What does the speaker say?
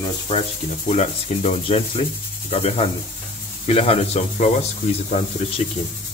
Now it's fried chicken. You pull that skin down gently. Grab your hand, fill your hand with some flour, squeeze it onto the chicken.